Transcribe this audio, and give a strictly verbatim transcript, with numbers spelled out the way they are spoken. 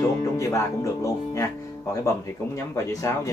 Xuống trúng dây ba cũng được luôn nha. Còn cái bùm thì cũng nhắm vào dây sáu, dây.